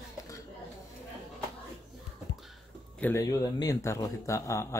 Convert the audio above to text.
Que le ayude Minta, Rosita, a